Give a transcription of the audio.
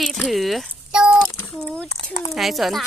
ถือ โตถูถือ ไหนสน